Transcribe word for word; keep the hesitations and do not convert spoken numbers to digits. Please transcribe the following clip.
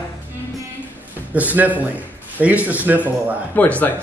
Mm-hmm. The sniffling. They used to sniffle a lot. What, just like...